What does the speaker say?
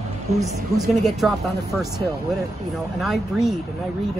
Who's going to get dropped on the first hill? What, you know, and I read and I read.